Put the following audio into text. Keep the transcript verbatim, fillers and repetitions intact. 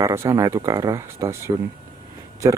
Arah sana itu ke arah stasiun.